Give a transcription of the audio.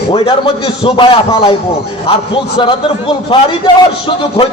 ওইটার মধ্যে সুবায়া ফালাইবো, আর পুলসিরাতের ফুল ফাড়ি দেওয়ার সুযোগ।